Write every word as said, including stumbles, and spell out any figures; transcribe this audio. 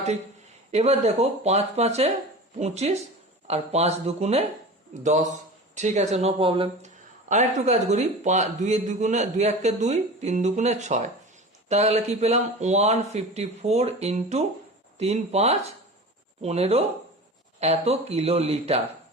ঠিক। এবার দেখো, পাঁচ পাঁচে পঁচিশ আর পাঁচ দুগুণে দশ। ঠিক আছে, নো প্রবলেম। আর একটু কাজ করি, দুইয়ের দুগুণে দুই, একে দুই, তিন দুগুণে ছয়। তাহলে কি পেলাম? One fifty four into তিন পাঁচ পনেরো এত কিলোলিটার।